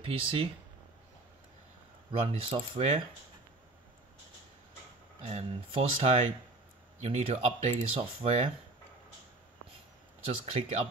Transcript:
PC, run the software, and first time you need to update the software. Just click.